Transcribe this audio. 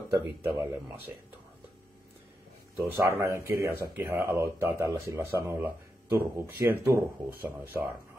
Viittavaille masentunut. Tuo saarnaajan kirjansakin hän aloittaa tällaisilla sanoilla, turhuuksien turhuus, sanoi saarnaaja.